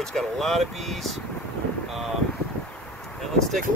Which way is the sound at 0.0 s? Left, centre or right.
Centre.